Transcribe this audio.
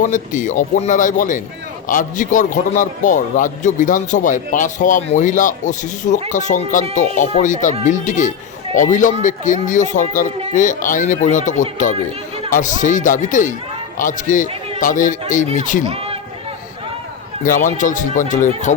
সভানেত্রী অপর্ণা রায় বলেন, আরজিকর ঘটনার পর রাজ্য বিধানসভায় পাশ হওয়া মহিলা ও শিশু সুরক্ষা সংক্রান্ত অপরাজিতা বিলটিকে অবিলম্বে কেন্দ্রীয় সরকারকে আইনে পরিণত করতে হবে। আর সেই দাবিতেই আজকে তাদের এই মিছিল। গ্রামাঞ্চল শিল্পাঞ্চলের খবর।